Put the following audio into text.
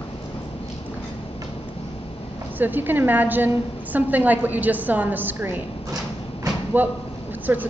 So if you can imagine something like what you just saw on the screen, what sorts of